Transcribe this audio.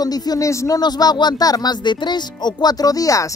Condiciones no nos va a aguantar más de 3 o 4 días.